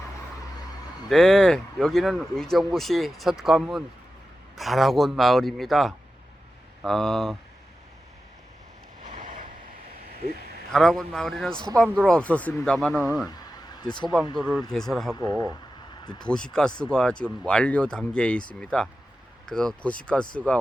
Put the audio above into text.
네, 여기는 의정부시 첫 관문 다락원 마을입니다. 다락원 마을에는 소방도로 없었습니다만은 소방도를 개설하고 도시가스가 지금 완료 단계에 있습니다. 그래서 도시가스가